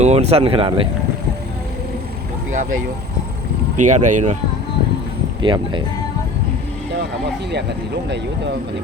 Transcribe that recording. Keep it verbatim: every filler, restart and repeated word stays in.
มันสั้นขนาดเลย ปิกอัพได้อยู่ ปีกอัพได้อยู่เนาะ ปีกอัพได้ แต่ว่าคำว่าที่เรียกกันสิลงได้อยู่แต่ว่ามัน